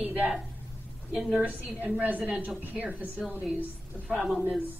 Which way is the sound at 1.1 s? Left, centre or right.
Centre.